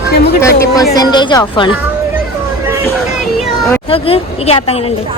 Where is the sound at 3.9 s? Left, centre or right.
Centre.